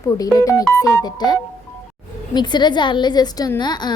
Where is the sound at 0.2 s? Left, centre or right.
Centre.